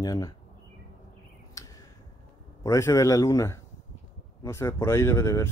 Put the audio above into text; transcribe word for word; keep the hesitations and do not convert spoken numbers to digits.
Mañana. Por ahí se ve la luna. No sé, por ahí debe de verse.